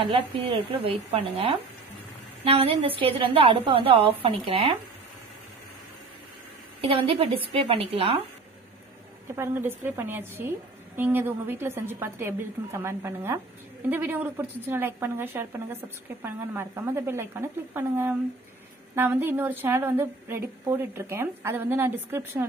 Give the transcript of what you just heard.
நல்லா பிரியறதுக்குள்ள வெயிட் பண்ணுங்க. நான் வந்து இந்த ஸ்டேஜில் வந்து அடுப்பை வந்து ஆஃப் பண்ணிக்கிறேன். இதை வந்து இப்போ டிஸ்பிளே பண்ணிக்கலாம். இப்போ பாருங்க, டிஸ்பிளே பண்ணியாச்சு. நீங்கள் இது உங்கள் வீட்டில் செஞ்சு பார்த்துட்டு எப்படி இருக்குன்னு கமெண்ட் பண்ணுங்க. இந்த வீடியோ உங்களுக்கு பிடிச்சிருந்துச்சுன்னா லைக் பண்ணுங்க, ஷேர் பண்ணுங்க, சப்ஸ்கிரைப் பண்ணுங்க. மறக்காம அந்த பெல் ஐக்கானை கிளிக் பண்ணுங்க. நான் வந்து இன்னொரு சேனல் வந்து ரெடி போட்டுட்டு இருக்கேன். அதை வந்து நான் டிஸ்கிரிப்ஷன்.